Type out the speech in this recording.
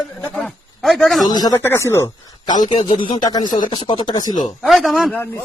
40,000 টাকা ছিল। কালকে যে দুজন টাকা নিছে ওদের কাছে কত টাকা ছিল?